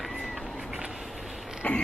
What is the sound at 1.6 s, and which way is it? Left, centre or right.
Mechanisms, left.